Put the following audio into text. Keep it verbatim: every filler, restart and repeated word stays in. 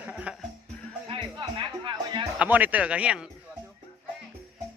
อะมอนิเตอร์ก็เฮียง